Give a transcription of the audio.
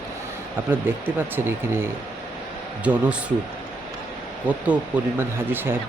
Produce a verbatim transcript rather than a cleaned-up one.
আপনারা দেখতে পাচ্ছেন এখানে জনস্রোত, কত পরিমাণ হাজি সাহেব।